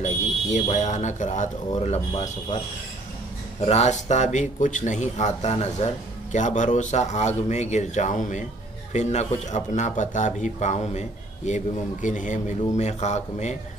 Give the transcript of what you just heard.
लगी। ये भयानक रात और लंबा सफ़र, रास्ता भी कुछ नहीं आता नज़र। क्या भरोसा आग में गिर जाऊँ मैं, फिर न कुछ अपना पता भी पाऊँ मैं। ये भी मुमकिन है मिलूँ मैं खाक में।